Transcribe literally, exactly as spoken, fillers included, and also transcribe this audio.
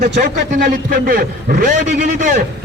ಚೌಕಟ್ಟಿನಲ್ಲಿ ಇಟ್ಕೊಂಡು ರೋಡಿಗಿಳಿದು.